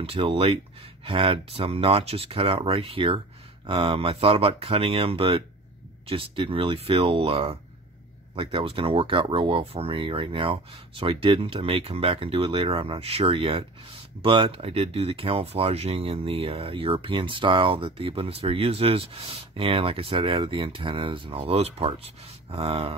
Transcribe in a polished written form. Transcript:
Until late, had some notches cut out right here. I thought about cutting them, but just didn't really feel like that was going to work out real well for me right now. So I didn't. I may come back and do it later. I'm not sure yet. But I did do the camouflaging in the European style that the Bundeswehr uses. And like I said, I added the antennas and all those parts.